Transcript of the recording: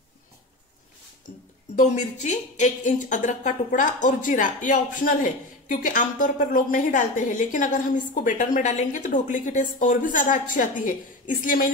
2 मिर्ची, 1 इंच अदरक का टुकड़ा और जीरा। ये ऑप्शनल है क्योंकि आमतौर पर लोग नहीं डालते हैं, लेकिन अगर हम इसको बैटर में डालेंगे तो ढोकले की टेस्ट और भी ज्यादा अच्छी आती है, इसलिए मैंने।